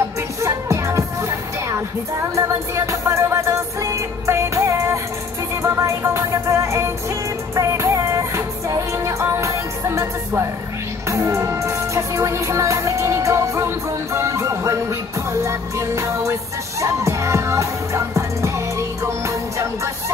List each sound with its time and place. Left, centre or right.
0.4 s music: right
2.3 s music: right